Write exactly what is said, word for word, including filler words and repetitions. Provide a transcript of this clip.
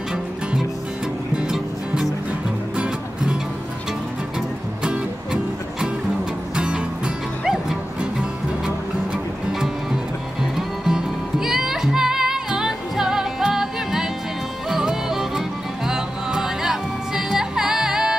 You're high on top of your mountain, oh, come on up to the house.